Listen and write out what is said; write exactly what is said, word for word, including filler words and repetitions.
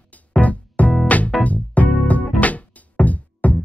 (no speech)